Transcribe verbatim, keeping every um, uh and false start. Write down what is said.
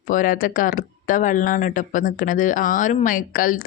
പോരാത്ത കറുത്ത വെള്ളമാണ് കേട്ടോ ഇപ്പോൾ നിൽക്കണത്. ആരും മഴക്കാലത്ത്.